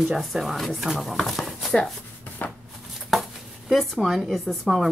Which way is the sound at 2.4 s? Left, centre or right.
Left.